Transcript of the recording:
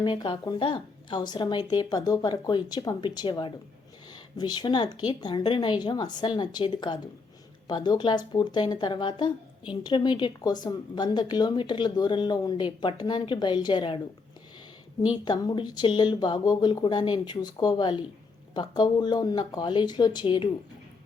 కాకుండా అవసరమైతే పదో పరకో ఇచ్చి పంపించేవాడు. విశ్వనాథ్కి తండ్రి నైజం అస్సలు నచ్చేది కాదు. 10వ క్లాస్ పూర్తయిన తర్వాత ఇంటర్మీడియట్ కోసం 100 కిలోమీటర్ల దూరంలో ఉండే పట్టణానికి బయలుదేరాడు. నీ తమ్ముడి చెల్లెలు బాగోగులు కూడా నేను చూసుకోవాలి. పక్క ఊళ్ళో ఉన్న కాలేజీలో చేరు.